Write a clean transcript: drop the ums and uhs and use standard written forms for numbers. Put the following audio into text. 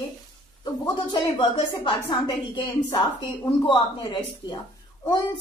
तो वो तो चले वर्कर्स से पाकिस्तान तहरीक इंसाफ के, उनको आपने अरेस्ट किया। उन।